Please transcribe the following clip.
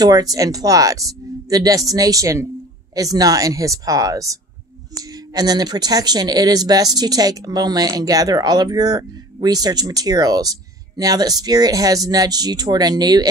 Sorts and plots. The destination is not in his paws. And then the protection, it is best to take a moment and gather all of your research materials. Now that Spirit has nudged you toward a new